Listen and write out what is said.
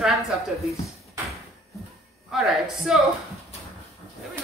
Runs after this. All right, so let me